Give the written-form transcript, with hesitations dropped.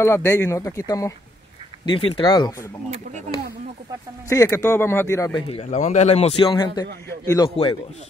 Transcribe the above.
Las de ellos y nosotros aquí estamos de infiltrados. No, porque como vamos a ocupar también. Sí, es que todos vamos a tirar vejigas. La onda es la emoción, gente, y los juegos.